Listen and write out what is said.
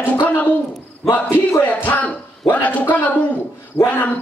Wanatukana Mungu. Mapigo ya tano, wanatukana Mungu.